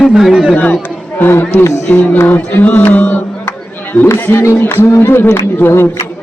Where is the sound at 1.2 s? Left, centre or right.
Left.